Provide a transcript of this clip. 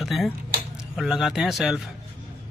हैं और लगाते हैं सेल्फ।